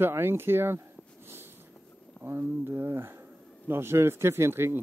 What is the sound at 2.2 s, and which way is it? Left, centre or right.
Speech, right.